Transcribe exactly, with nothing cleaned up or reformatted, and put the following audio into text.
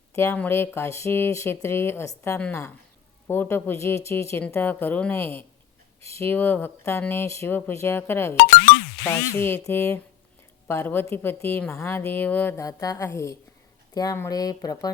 त्यामुळे काशी क्षेत्री असताना पोटपूजेची चिंता करू नये. शिवभक्ताने शिवपूजा करावी. काशी येथे पार्वतीपती महादेव दाता आहे. त्यामुळे प्रपंच.